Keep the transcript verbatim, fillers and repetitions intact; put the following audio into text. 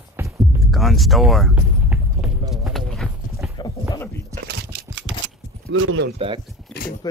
Gun store. Oh no, I don't want. I don't want to be. Little known fact, you can play.